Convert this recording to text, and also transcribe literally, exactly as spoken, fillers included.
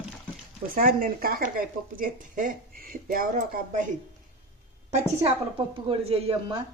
ఒకసారి నేను కాకరకాయ పప్పు చేస్తే ఎవరో ఒక అబ్బాయి పచ్చి చేపల పప్పు కూడా చెయ్యమ్మా.